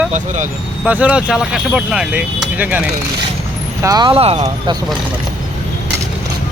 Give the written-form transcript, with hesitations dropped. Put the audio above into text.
బసవరాజు. బసవరాజు చాలా కష్టపడుతున్నా అండి, నిజంగానే చాలా కష్టపడుతున్నారు.